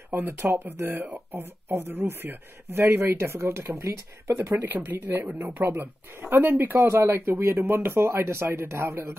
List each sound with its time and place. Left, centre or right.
0.3 s speech: right
4.6 s speech: right
7.0 s speech: right